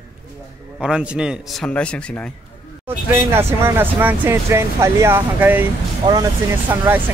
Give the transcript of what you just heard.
Oron chini sunrise wngsinai. Train nasimang nasimang chini train phailiya, hwnkhe orono chini sunrise.